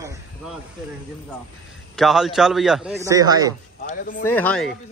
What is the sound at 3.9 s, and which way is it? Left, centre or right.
Speech, left.